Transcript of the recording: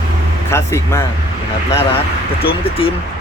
คลาสสิกมากนะครับ น่ารักกระจุ้มกระจิ้ม